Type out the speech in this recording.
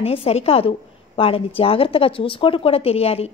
సరికాదు, వాళ్ళని జాగ్రత్తగా చూసుకోవడం కూడా తెలియాలి.